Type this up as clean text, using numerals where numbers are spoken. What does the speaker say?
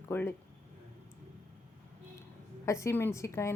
ಕೊಳ್ಳಿ. ಹಸಿಮೆಣ್ಸಿಕಾಯಿ.